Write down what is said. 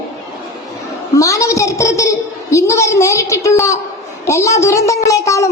മാനവ ചരിത്രത്തിൽ ഇന്നുവരെ നേരിട്ടിട്ടുള്ള എല്ലാ ദുരന്തങ്ങളെക്കാളും.